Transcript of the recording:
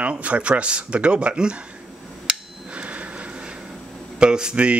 Now, if I press the go button, both the